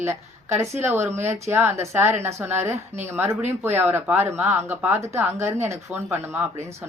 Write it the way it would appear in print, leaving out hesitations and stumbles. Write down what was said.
கடைசியில் ஒரு முயற்சியாக அந்த சார் என்ன சொன்னார், நீங்கள் மறுபடியும் போய் அவரை பாருமா, அங்கே பார்த்துட்டு அங்கேருந்து எனக்கு ஃபோன் பண்ணுமா அப்படின்னு சொன்னார்.